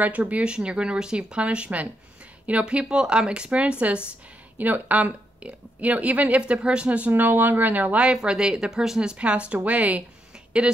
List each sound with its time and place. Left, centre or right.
0.0 s speech: right
4.6 s speech: right
7.1 s speech: right
8.0 s speech: centre